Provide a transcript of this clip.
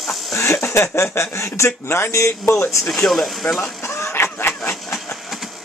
It took 98 bullets to kill that fella.